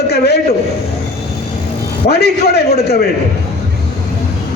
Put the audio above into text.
வேண்டும், பணிக்கொடை கொடுக்க வேண்டும்.